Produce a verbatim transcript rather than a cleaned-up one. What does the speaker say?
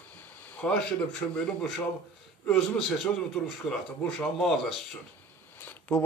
Xahiş edirəm, kömək eləyin bu uşağım özümü seçim, özümü durmuş qıraqda bu uşağın müalicəsi üçün. Bu.